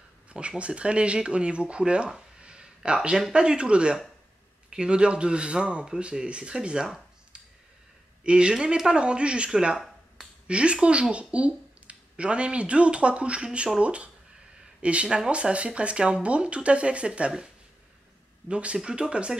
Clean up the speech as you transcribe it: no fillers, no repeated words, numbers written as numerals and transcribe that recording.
Franchement, c'est très léger au niveau couleur. Alors, j'aime pas du tout l'odeur. Qui est une odeur de vin un peu, c'est très bizarre. Et je n'aimais pas le rendu jusque-là. Jusqu'au jour où j'en ai mis deux ou trois couches l'une sur l'autre. Et finalement, ça a fait presque un baume tout à fait acceptable. Donc c'est plutôt comme ça que